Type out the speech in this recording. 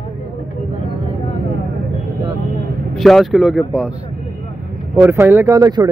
50 kilo के पास। और final कहाँ तक छोड़ेंगे?